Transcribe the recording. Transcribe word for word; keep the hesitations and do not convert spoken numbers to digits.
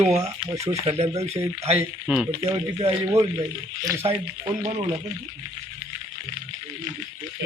मग शोष खड्ड्यांचा विषय आहे, पण त्यावर टी पी होऊन जाईल. त्यांनी साईड कोण बनवला पण.